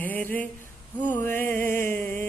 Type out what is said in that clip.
हुए।